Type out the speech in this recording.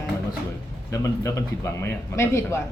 มันมาสวย แล้วมันผิดหวังไหมอะ ไม่ผิดหวัง